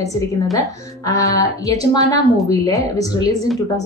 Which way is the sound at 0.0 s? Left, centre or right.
Centre.